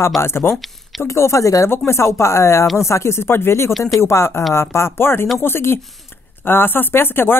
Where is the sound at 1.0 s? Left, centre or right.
Left.